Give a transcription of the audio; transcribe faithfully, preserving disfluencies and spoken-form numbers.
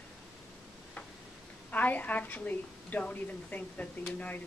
I actually don't even think that the United